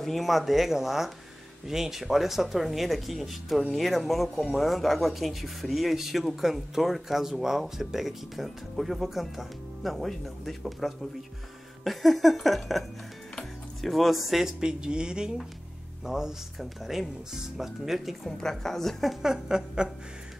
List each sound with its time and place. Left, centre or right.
0.0 s speech: centre
13.4 s music: centre
14.6 s speech: centre
18.4 s a woman's voice: centre
19.2 s speech: centre